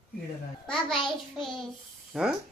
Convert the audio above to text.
Bye bye fish. ఆ?